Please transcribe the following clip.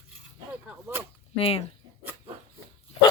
เคยเขาบ่ แม่น